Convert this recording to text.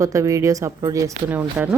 కొత్త videos upload చేస్తూనే ఉంటాను.